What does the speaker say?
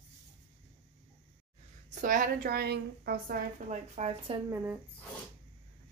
So I had it drying outside for like 5-10 minutes.